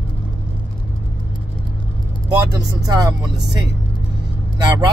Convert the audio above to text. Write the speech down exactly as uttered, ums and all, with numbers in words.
Bought them some time on this team. Now,